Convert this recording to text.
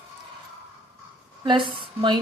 Plus.